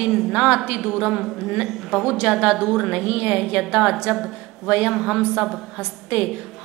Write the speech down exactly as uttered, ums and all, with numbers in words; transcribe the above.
न अति दूरम बहुत ज़्यादा दूर नहीं है। यदा जब, वयम हम सब, हस्ते।